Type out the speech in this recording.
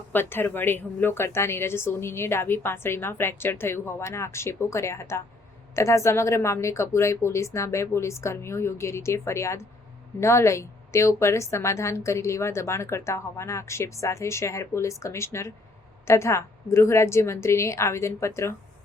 પથ્થર વડે હુમલો કરતા નીરજ સોનીને ડાબી પાંસળીમાં ફ્રેક્ચર થયું હોવાના આક્ષેપો કર્યા હતા તથા સમગ્ર મામલે કપુરાઈ પોલીસના બે પોલીસ કર્મીઓ યોગ્ય રીતે ફરિયાદ ન લઈ તેઓ પર સમાધાન કરી લેવા દબાણ કરતા હોવાના આક્ષેપ સાથે શહેર પોલીસ કમિશનર તથા ગૃહ રાજ્યમંત્રીને આવેદનપત્ર.